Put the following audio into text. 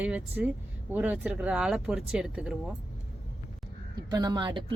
வச்சு ஊற வச்சிருக்கிற ஆளை பொரித்து எடுத்துக்கிடுவோம். இப்போ நம்ம அடுப்பில்.